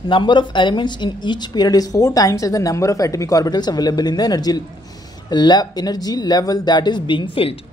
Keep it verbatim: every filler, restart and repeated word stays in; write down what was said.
Number of elements in each period is four times as the number of atomic orbitals available in the energy le- energy level that is being filled.